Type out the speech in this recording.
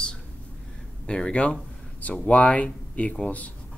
There we go. So y equals